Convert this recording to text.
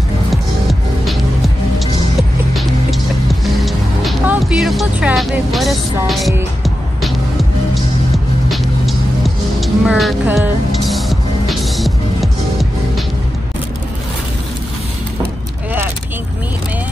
Oh, beautiful traffic. What a sight. America. Look at that pink meat, man.